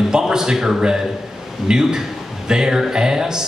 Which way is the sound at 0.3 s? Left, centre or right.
Centre.